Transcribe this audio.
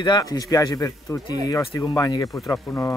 Ci dispiace per tutti i nostri compagni che purtroppo